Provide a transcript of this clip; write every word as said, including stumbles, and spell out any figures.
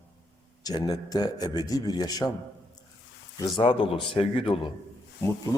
Cennette ebedi bir yaşam, rıza dolu, sevgi dolu, mutluluk.